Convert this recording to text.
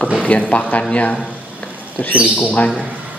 Kemudian pakannya, terus lingkungannya.